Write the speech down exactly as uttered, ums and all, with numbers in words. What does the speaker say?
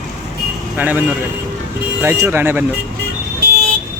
ರಾಣೆಬೆನ್ನೂರು ಗಾಡಿ, ರಾಯಚೂರು ರಾಣೆಬೆನ್ನೂರು.